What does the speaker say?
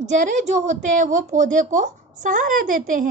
जड़ें जो होते हैं वो पौधे को सहारा देते हैं।